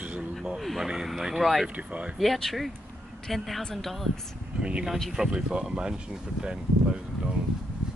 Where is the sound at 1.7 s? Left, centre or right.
Right.